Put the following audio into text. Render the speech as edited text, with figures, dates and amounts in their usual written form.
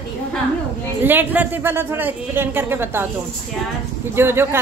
Late लेती पहले थोड़ा एक्सप्लेन करके बता दूं कि जो जो।